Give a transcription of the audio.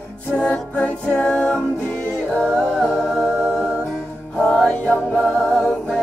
Chet pei chem di a, hayang a.